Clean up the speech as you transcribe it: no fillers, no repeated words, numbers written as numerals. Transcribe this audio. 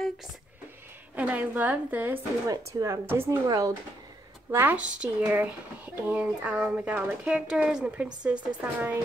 And I love this. We went to Disney World last year, and we got all the characters and the princesses to sign.